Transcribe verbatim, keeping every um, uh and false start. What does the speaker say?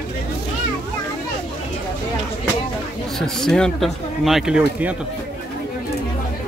sessenta, Nike ali oitenta.